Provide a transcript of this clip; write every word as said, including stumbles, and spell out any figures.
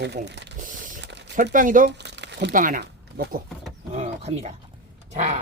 오공. 설빵이도 건빵 하나 먹고 어, 갑니다. 자.